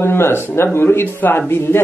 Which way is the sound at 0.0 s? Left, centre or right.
Left.